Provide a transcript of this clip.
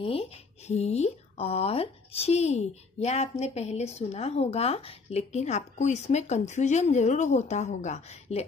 ही और शी, यह आपने पहले सुना होगा, लेकिन आपको इसमें कंफ्यूजन जरूर होता होगा।